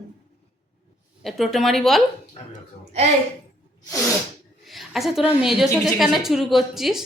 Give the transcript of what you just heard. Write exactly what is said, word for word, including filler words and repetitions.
এ টোটেমারি বল। এই। আচ্ছা, তোরা মেজো থেকে কেন শুরু করছিস?